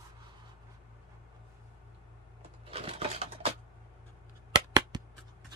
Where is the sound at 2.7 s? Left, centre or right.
Centre.